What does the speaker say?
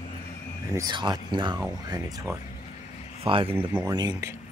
And it's hot now, and it's what, 5 in the morning.